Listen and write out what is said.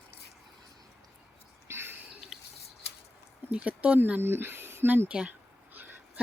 อันนี้ก็ต้นนั้นนั่นจ้ะ